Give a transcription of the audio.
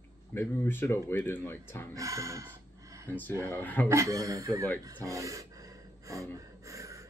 Maybe we should have waited in like time increments and see how we're doing after like time. I don't know.